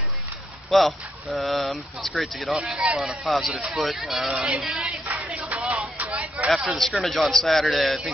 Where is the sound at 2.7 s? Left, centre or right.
Centre.